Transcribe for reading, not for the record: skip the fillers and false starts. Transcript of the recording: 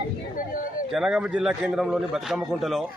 జనగామ జిల్లా కేంద్రంలోని బతుకమ్మకుంటలో.